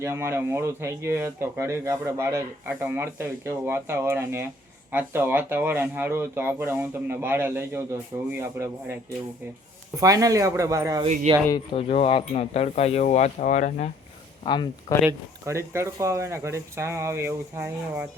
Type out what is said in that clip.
જે અમારે મોડું થઈ ગયું છે, તો ઘડીક આપણે બારે આટો મારતા હોય, કેવું વાતાવરણ છે. આજ તો વાતાવરણ સારું, તો આપણે હું તમને બારે લઈ જાઉં તો જોવી આપણે બારે કેવું છે. ફાઇનલી આપણે બહાર આવી ગયા છીએ. તો જો આજનો તડકા જેવું વાતાવરણ છે. આમ ઘડીક ઘડીક તડકો આવે ને ઘડીક છાંયો આવે એવું થાય છે.